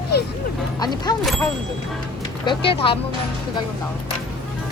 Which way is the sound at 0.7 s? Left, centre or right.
Centre.